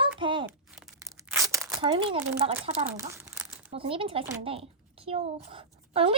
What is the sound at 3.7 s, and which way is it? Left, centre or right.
A child's voice, centre.